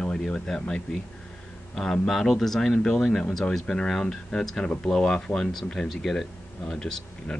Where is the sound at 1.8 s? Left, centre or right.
Centre.